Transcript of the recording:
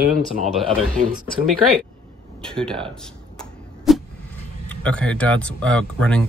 And all the other things. It's gonna be great. Two dads. Okay, Dad's running.